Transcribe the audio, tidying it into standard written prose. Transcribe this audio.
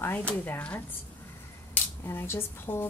I do that, and I just pull